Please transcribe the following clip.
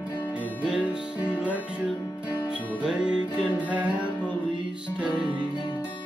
In this election so they can happily stay.